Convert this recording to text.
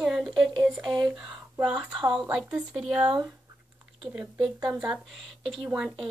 And it is a Ross haul. Like this video, give it a big thumbs up if you want a